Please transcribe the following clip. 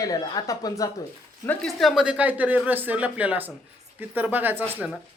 गेलेला, आता पण जातोय. नक्कीच त्यामध्ये काहीतरी रहस्य लपलेलं असेल. ते तर बघायचं असलं ना.